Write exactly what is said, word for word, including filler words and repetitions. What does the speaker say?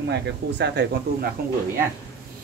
Mà cái khu Sa Thầy Kon Tum là không gửi nhá.